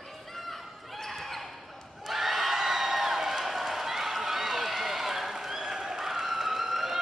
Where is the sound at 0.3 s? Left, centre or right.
Centre.